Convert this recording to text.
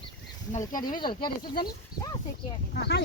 નલકેડી વેજલ કેડી છે જમી. ક્યાં છે કેરી? હા.